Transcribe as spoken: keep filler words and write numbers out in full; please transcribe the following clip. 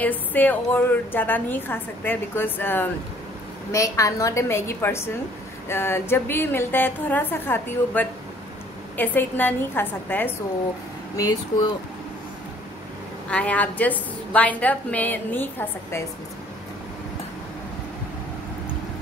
इससे और ज़्यादा नहीं खा सकते हैं because मैं I am not a Maggi person. जब भी मिलता है थोड़ा सा खाती हूँ, बट ऐसे इतना नहीं खा सकता है। सो, मैं इसको I have just wind up, मैं नहीं खा सकता इसको।